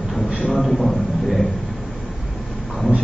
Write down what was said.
特殊なところなので、鹿児島。